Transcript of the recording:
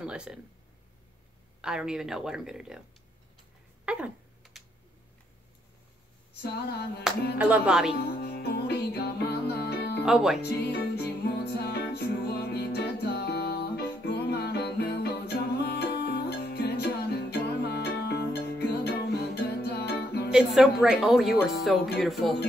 Listen. I don't even know what I'm gonna do. iKON. I love Bobby. Oh boy. It's so bright. Oh, you are so beautiful.